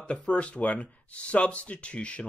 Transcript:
The first one, substitutional.